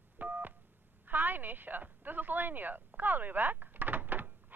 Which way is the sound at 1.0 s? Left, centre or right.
Right.